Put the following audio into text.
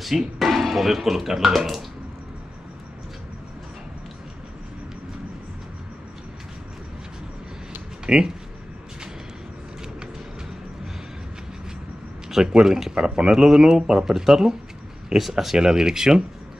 Así poder colocarlo de nuevo. ¿Sí? Recuerden que para ponerlo de nuevo, para apretarlo, es hacia la dirección